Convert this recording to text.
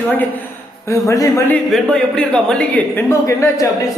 வாங்கி மல்லி மல்லி வெண்பா எப்படி இருக்கா, மல்லிக்கு வெண்பாவுக்கு என்னாச்சு அப்படின்னு.